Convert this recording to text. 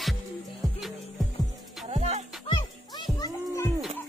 Tara na.